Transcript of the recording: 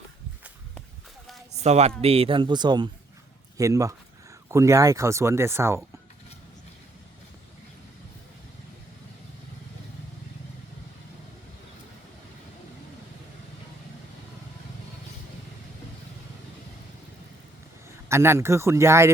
สวัสดีท่านผู้ชม เห็นบ่ คุณยายเข้าสวนแต่เช้า อันนั้นคือคุณยายเด้